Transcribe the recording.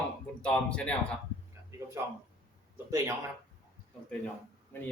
บุญตอม Channel ครับ ครับนี่ก็ช่องดรหยองนะครับ ดรยองมื้อนี้